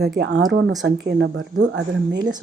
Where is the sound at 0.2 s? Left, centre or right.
Right.